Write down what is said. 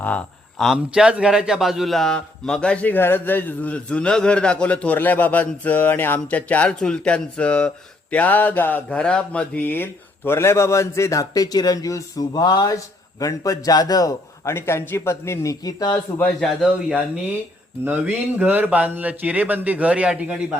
हा, आमच्याच घराच्या बाजूला मगाशी घरात जे जुनं घर दाखवलं थोरल्या बाबांचं आणि आमच्या चार चुलत्यांचं, त्या घरामधील थोरल्या बाबांचे धाकटे चिरंजीव सुभाष गणपत जाधव आणि त्यांची पत्नी निकिता सुभाष जाधव यांनी नवीन घर बांधलं, चिरेबंदी घर या ठिकाणी.